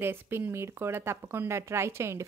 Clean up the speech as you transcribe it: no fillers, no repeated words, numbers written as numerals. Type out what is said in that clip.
రెసిపీని మీరు కూడా తప్పకుండా ట్రై చేయండి.